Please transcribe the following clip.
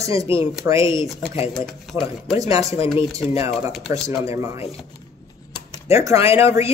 Is being praised. Okay, like, hold on. What does masculine need to know about the person on their mind? They're crying over you.